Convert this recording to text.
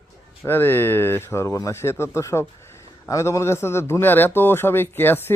আরে সর্বনাশ, এটা তো সব আমি তো মনে করছিলাম যে দুনিয়ার এত সব এই ক্যাসেট।